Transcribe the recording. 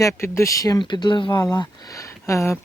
Я під дощем підливала.